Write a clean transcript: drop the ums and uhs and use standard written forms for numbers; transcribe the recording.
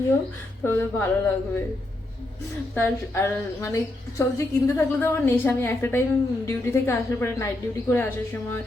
তোমাদের ভালো লাগবে। তার আর মানে সবজি কিনতে থাকলে তো আমার নেশা। আমি একটা টাইম ডিউটি থেকে আসার পরে, নাইট ডিউটি করে আসার সময়।